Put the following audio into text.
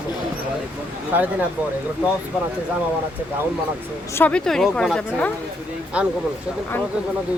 3.5 হাত বড়। এগুলো টপস বানাচ্ছে, জামা বানাচ্ছে, গাউন বানাচ্ছে, সবই তৈরি করা যাবে না? আনকমন। সেদিন ফ্রকের জন্য।